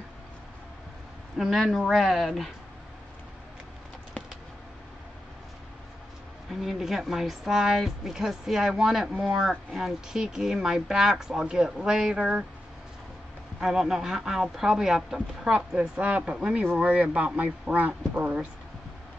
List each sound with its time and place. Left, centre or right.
1.4 s speech: centre
4.2 s a sound: centre
6.5 s speech: centre
13.6 s speech: centre